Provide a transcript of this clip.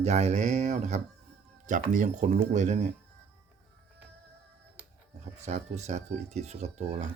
ยายแล้วนะครับ จับนี่ยังขนลุกเลยนะเนี่ย นะครับสาธุสาธุอิติสุขโตลัง